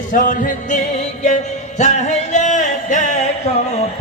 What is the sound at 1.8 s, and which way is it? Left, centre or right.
Music, left.